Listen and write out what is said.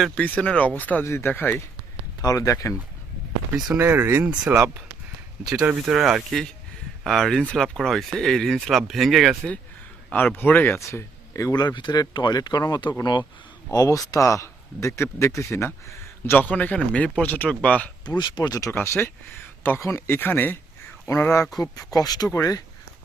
এর পিছনের অবস্থা যদি দেখাই তাহলে দেখেন, পিছনে রিন স্ল্যাব, যেটার ভিতরে আর কি রিন স্ল্যাব করা হয়েছে, এই রিন স্ল্যাব ভেঙে গেছে আর ভরে গেছে। এগুলোর ভিতরে টয়লেট করার মতো কোনো অবস্থা দেখতেছি না। যখন এখানে মেয়ে পর্যটক বা পুরুষ পর্যটক আসে তখন এখানে ওনারা খুব কষ্ট করে।